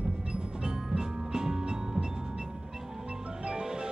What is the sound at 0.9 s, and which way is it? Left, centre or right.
Music, centre.